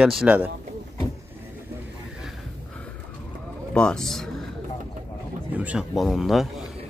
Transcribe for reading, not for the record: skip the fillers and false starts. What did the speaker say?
Kelishiladi. Bars. Yumshoq balonda.